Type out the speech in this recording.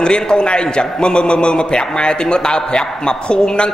រៀនកូនឯងអញ្ចឹងមើលមើលមើលមើលមកប្រាប់ម៉ែទីមើលដើរប្រាប់មកភូមិហ្នឹង។